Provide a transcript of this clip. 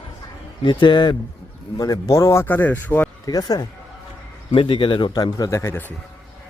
নিচে মানে বড় আকারের শোয়া, ঠিক আছে? মেডিকেলের রোডটা আমি পুরো দেখাইতেছি।